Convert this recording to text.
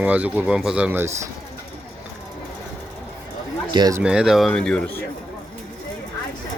Gazi Kurban Pazarı'ndayız. Gezmeye devam ediyoruz.